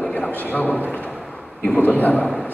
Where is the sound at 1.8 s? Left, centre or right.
Left.